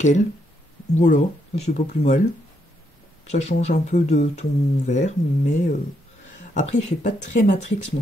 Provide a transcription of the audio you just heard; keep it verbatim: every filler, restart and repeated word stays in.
Voilà, c'est pas plus mal. Ça change un peu de ton vert, mais euh, après, il fait pas très Matrix, moi.